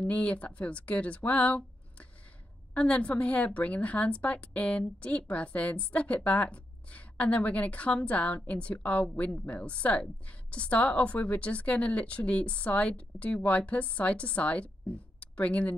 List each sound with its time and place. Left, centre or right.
0.0 s a woman's voice: centre